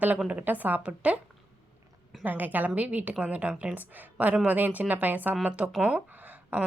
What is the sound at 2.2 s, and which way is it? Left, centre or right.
A woman's voice, right.